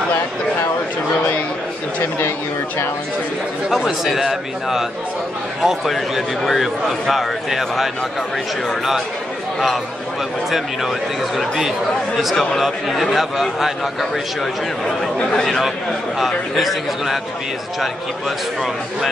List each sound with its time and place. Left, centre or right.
3.7 s a man's voice: centre
10.5 s speech: centre
12.4 s a man's voice: centre